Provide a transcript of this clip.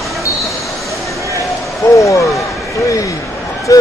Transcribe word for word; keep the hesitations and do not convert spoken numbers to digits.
Four, three, two.